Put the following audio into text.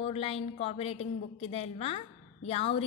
4 line copy writing book ಇದೆ ಅಲ್ವಾ, ಯಾವ.